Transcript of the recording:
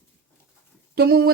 Тому